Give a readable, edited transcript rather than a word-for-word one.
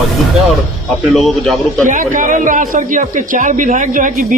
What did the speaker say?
मजबूत है और अपने लोगों को जागरूक करके। क्या कारण रहा सर कि आपके 4 विधायक जो है कि?